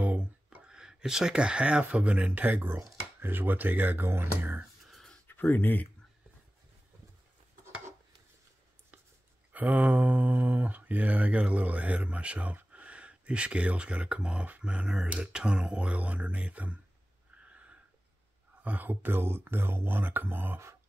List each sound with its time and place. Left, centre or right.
0.0 s speech: right
4.8 s a sound: centre
5.2 s speech: left
9.5 s speech: right
17.5 s a sound: right
18.6 s speech: right